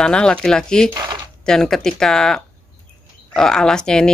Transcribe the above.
Tanah lagi-lagi, dan ketika alasnya ini.